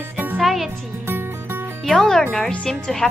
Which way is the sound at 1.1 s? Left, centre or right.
Right.